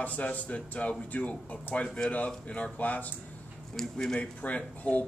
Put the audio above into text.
Process that we do quite a bit of in our class. We may print whole